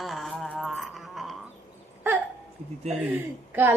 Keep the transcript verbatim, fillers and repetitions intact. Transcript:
किती तयारी? काल.